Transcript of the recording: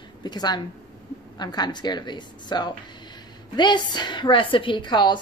Because I'm kind of scared of these. So this recipe calls